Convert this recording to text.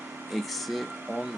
Eksi 10.